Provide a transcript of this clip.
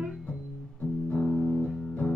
(no speech)